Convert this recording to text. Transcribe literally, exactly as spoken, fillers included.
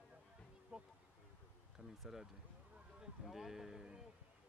Coming Saturday, and uh,